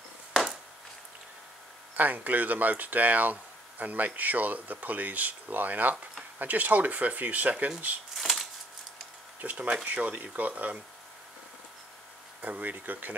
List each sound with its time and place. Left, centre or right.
2.0 s speech: right
8.2 s a sound: centre
9.4 s speech: right
12.4 s speech: right